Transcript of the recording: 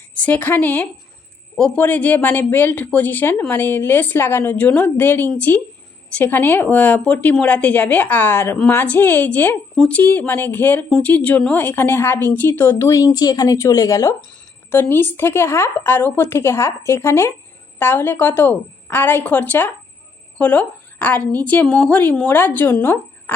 সেখানে ওপরে যে মানে বেল্ট পজিশন, মানে লেস লাগানোর জন্য 1.5 ইঞ্চি সেখানে পট্টি মোড়াতে যাবে। আর মাঝে এই যে কুচি, মানে ঘের কুচির জন্য এখানে হাফ ইঞ্চি, তো 2 ইঞ্চি এখানে চলে গেল। তো নিচ থেকে হাফ আর ওপর থেকে হাফ, এখানে তাহলে কত 2.5 খরচা হলো। আর নিচে মোহরি মোড়ার জন্য।